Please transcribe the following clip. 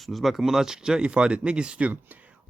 Bakın bunu açıkça ifade etmek istiyorum.